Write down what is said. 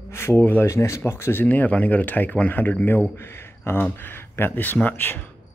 Four of those nest boxes in there. I've only got to take 100 mil, about this much.